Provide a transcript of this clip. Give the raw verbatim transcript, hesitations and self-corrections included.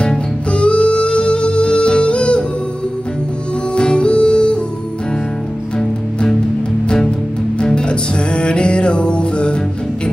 Ooh, I turn it over.